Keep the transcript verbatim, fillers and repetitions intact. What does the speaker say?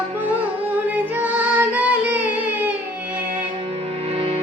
Swapan জাগালে।